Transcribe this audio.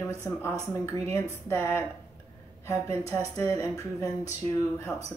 With some awesome ingredients that have been tested and proven to help